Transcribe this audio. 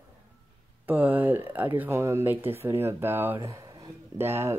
But I just want to make this video about that.